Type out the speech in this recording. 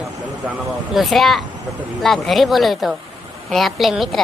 दुसऱ्याला घरी बोलवतो आणि आपले मित्र.